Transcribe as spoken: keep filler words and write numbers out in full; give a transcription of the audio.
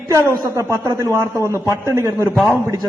പിറ്റേ ദിവസത്തെ പത്രത്തിൽ വാർത്ത വന്ന് പട്ടിണി കിടന്ന ഒരു പാവം പിടിച്ച.